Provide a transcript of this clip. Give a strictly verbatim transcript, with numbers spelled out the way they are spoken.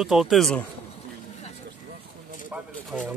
Алтеза.